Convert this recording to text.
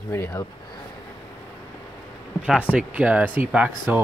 Really help. Plastic seat back, so